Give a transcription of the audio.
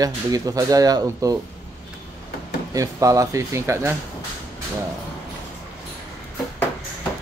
Ya, begitu saja ya untuk instalasi singkatnya. Ya.